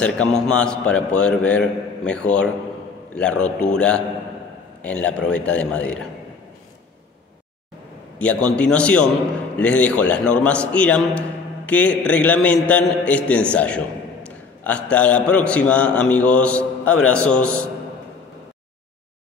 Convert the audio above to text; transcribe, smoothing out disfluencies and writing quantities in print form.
Acercamos más para poder ver mejor la rotura en la probeta de madera. Y a continuación les dejo las normas IRAM que reglamentan este ensayo. Hasta la próxima, amigos. Abrazos.